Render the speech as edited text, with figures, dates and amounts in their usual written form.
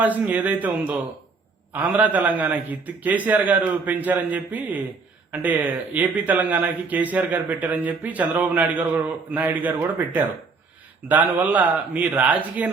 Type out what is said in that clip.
Passing ఏదైతే ఉందో ఆంధ్ర తెలంగాణకి కేసీఆర్ గారు పెంచారని చెప్పి, అంటే ఏపీ తెలంగాణకి కేసీఆర్ గారు పెట్టారని చెప్పి చంద్రబాబు నాయుడు గారు కూడా పెట్టారు. దానివల్ల మీ రాజకీయ